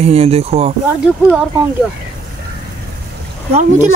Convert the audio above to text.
नहीं है, देखो आप। यार देखो यार कौन गया यार, मुझे।